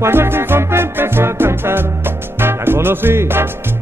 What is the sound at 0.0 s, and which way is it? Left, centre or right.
Music, right.